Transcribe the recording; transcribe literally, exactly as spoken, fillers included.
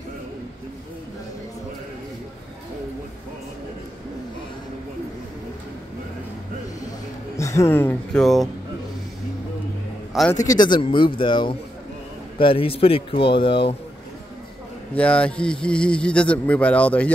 Cool. I don't think he doesn't move though. But he's pretty cool though. Yeah, he, he, he, he doesn't move at all though. He